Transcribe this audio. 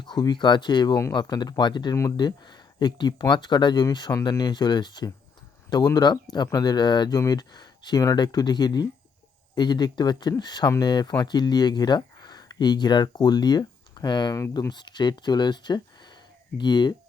খুবই কাছে এবং আপনাদের বাজেটের মধ্যে একটি 5 কাঠা জমির সন্ধান নিয়ে চলে এসেছি। তো বন্ধুরা, আপনাদের জমির সীমানাটা একটু দেখিয়ে দিই। এই যে দেখতে পাচ্ছেন সামনে পাঁচিল দিয়ে ঘেরা, এই ঘেরার কোল দিয়ে একদম স্ট্রেট চলে এসছে গিয়ে।